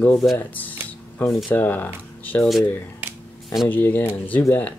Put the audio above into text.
Golbat, Ponyta, Shellder, Energy again, Zubat.